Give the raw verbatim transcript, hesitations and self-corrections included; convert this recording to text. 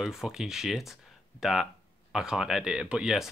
Fucking shit that I can't edit it. But yes.